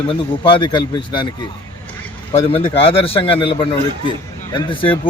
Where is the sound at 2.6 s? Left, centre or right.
Left.